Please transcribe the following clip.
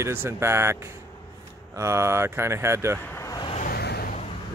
And back. Kind of had to